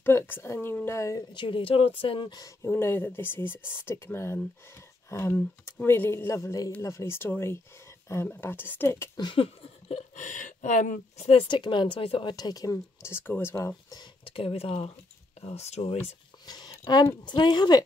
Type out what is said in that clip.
Books and you know Julia Donaldson, you'll know that this is Stickman. Really lovely, lovely story about a stick. So there's Stickman, so I thought I'd take him to school as well to go with our stories. So there you have it.